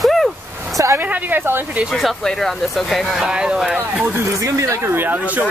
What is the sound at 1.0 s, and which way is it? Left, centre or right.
Speech, right.